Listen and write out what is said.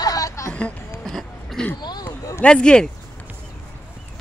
Let's get it.